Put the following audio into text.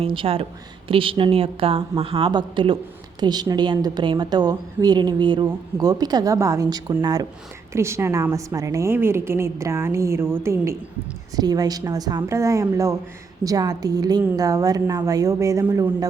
జన్మించారు. కృష్ణుని యొక్క మహాభక్తులు. కృష్ణుడి యందు ప్రేమతో వీరిని వీరు గోపికగా భావించుకున్నారు. కృష్ణనామస్మరణే వీరికి నిద్ర, నీరు, తిండి. శ్రీ వైష్ణవ సాంప్రదాయంలో జాతి, లింగ, వర్ణ, వయోభేదములు ఉండవు.